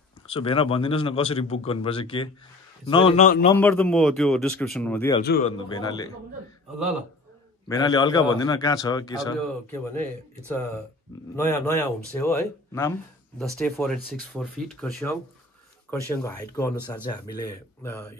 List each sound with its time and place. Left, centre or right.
0.3 s a man's voice: centre
3.5 s speech: centre
5.2 s a man's voice: left
5.6 s a man's voice: centre
7.6 s a man's voice: centre
11.3 s a man's voice: centre